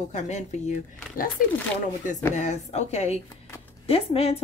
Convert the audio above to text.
Come in for you. Let's see what's going on with this mess. Okay, this man.